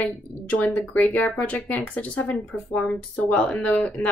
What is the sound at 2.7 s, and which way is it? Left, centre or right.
Speech, centre.